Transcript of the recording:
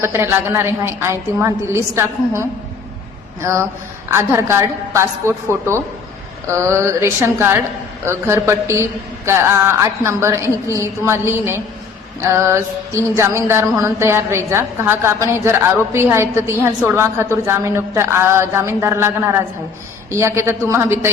पत्रे लागणार आहे आणि तुम्हाला ती लिस्ट टाकू हूँ. Aadhaar card, passport photo, ration card, घरपट्टी 8 नंबर की तुम्हाला लिहिणे ती जामीनदार म्हणून तयार रही. कहा का आपण हे जर आरोपी आहेत तर ती सोडवा खातूर जामीनदार लागणारच आहे. या के तर तुम्हा बी.